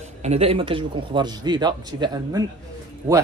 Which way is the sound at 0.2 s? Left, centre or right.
Right.